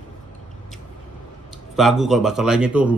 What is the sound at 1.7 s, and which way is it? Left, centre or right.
A man's voice, centre.